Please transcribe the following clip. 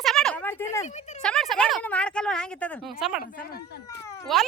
ಸಮಾಡು. ಮಾಡ್ತೀನಿ. ಸಮಾಡು ಸಮಾಡು. ಮಾಡ್ಕಲ್ಲ ಹಂಗಿತ್ತದ. ಹ್ಞೂ, ಸಮಾಡು.